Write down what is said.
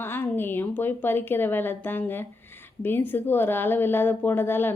அங்கேயும் போய் பறிக்கிற வேலை தாங்க. பீன்ஸுக்கு ஒரு அளவு இல்லாத போனதால்.